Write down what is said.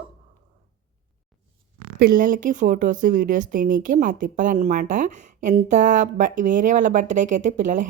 పిల్లలకి photos videos తీయనీకి మా తిప్పలన్నమాట. ఎంత వేరే వాళ్ళ బర్త్డేకి అయితే పిల్లలు.